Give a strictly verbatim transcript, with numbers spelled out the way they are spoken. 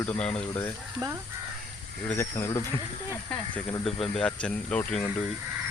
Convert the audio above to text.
കിട്ടുന്നതാണ് ഇവിടെ. ഇവിടെ ചെക്കൻ ഇവിടെ ചെക്കൻ ഇട്ടുണ്ട്. അച്ഛൻ ലോട്ടറിയും കൊണ്ടുപോയി.